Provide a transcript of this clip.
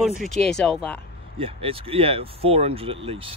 100 years old, that. Yeah, it's 400 at least.